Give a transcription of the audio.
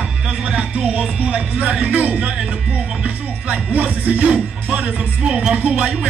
Does what I do, old school like it's nothing new. Nothing to prove, I'm the truth, like what's it to you? I'm butters, I'm smooth, I'm cool, why you